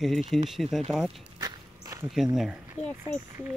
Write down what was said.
Katie, can you see that dot? Look in there. Yes, I see.